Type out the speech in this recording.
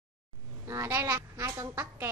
Đây là hai con tắc kè.